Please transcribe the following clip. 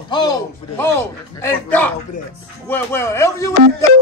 Hold, hey, Doc. Wherever you at, Doc.